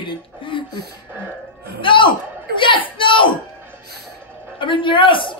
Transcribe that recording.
No! Yes! No! I mean, yes!